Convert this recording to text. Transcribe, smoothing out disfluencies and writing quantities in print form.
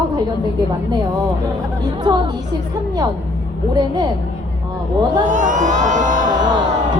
관련된 게 많네요. 2023년 올해는 원하는 만큼 가고 싶어요.